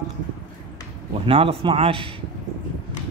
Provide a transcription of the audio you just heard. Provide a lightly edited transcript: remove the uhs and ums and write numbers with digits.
وهنا ال 12.